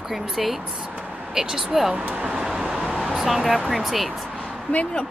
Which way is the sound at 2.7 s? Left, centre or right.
Right.